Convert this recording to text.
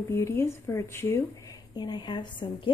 Beauty is Virtue, and I have some gift.